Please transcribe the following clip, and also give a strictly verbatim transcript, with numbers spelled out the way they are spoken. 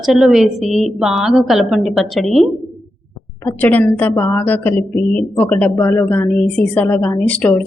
పచ్చడిలో వేసి బాగా కలపండి పచ్చడి. పచ్చడి అంతా బాగా కలిపి ఒక డబ్బాలో కానీ సీసాలో కానీ స్టోర్.